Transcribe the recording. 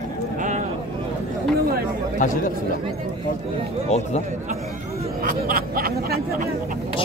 Qancha deyapsizlar? 6dan.